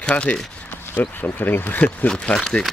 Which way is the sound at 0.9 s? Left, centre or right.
Left.